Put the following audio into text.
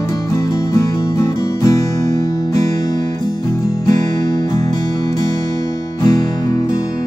(no speech)